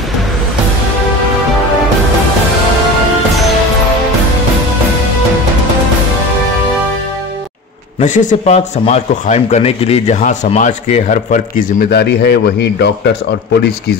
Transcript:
नशे से पाक समाज को कायम करने के लिए जहां समाज के हर फर्द की जिम्मेदारी है, वहीं डॉक्टर्स और पुलिस की।